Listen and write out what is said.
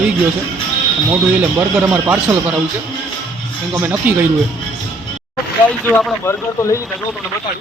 આવી ગયો છે મોઢું, એટલે બર્ગર અમારે પાર્સલ કરાવવું છે, કેમ કે અમે નક્કી કર્યું છે. ગાઈસ, જો આપણે બર્ગર તો લઈ લીધા, જો તમને બતાડું.